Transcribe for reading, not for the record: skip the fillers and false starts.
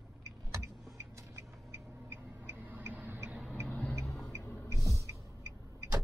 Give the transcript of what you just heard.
(no speech)